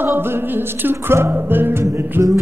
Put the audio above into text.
Lovers to cry there in the gloom.